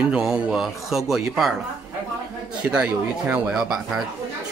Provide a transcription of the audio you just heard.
品种我喝过一半了，期待有一天我要把它。